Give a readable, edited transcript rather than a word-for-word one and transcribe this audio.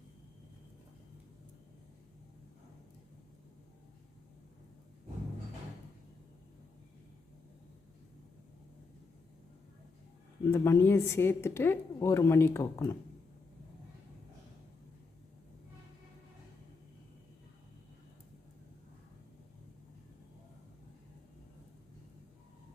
இந்த மணியை சேர்த்துட்டு ஒரு மணி கோக்கணும்.